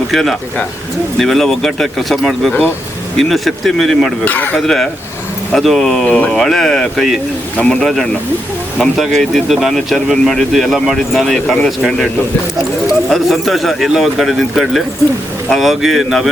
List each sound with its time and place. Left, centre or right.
0.1 s speech: centre
4.3 s speech: left
4.5 s speech: centre
6.1 s speech: centre
6.3 s speech: centre
12.9 s speech: centre